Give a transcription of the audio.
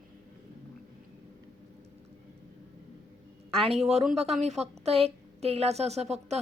आणि वरून बघा मी फक्त एक तेलाचं असं फक्त.